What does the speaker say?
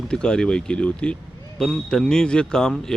ती कार्यवाही केली होती. पण त्यांनी जे काम.